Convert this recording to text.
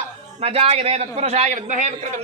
న జాయతే తత్పురుషాయ విద్మహే.